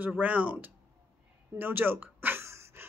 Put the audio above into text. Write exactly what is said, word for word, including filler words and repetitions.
Around. No joke.